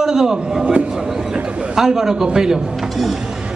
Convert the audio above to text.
Gordo, Álvaro Copello.